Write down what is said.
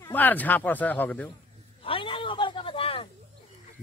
मार झापड़ से हक देऊ। होइन नि बड़का प्रधान।